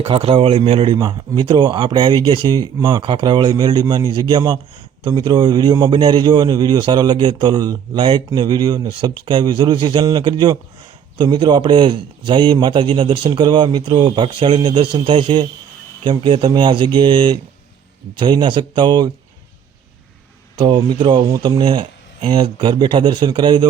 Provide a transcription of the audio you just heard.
ખાખરાવાળી મેલડીમાં. મિત્રો, આપણે આવી ગયા છીએ માં ખાખરાવાળી મેલડીમાંની જગ્યામાં. તો મિત્રો, વિડીયોમાં બન્યા રહેજો અને વિડીયો સારો લાગે તો લાઇક ને વિડીયોને સબસ્ક્રાઈબ જરૂરથી ચેનલને કરજો. તો મિત્રો, આપણે જઈએ માતાજીના દર્શન કરવા. મિત્રો, ભાગશાળીને દર્શન થાય છે, કેમ કે તમે આ જગ્યાએ જઈ ના શકતા હોય તો મિત્રો, હું તમને અહીંયા ઘર બેઠા દર્શન કરાવી દઉં.